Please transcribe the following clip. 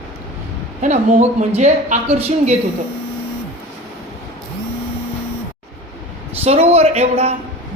है ना, मोहक म्हणजे आकर्षून घेत होतं. सरोवर एवढा.